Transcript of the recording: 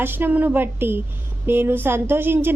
నాశనమును బట్టి నేను సంతోషించిన.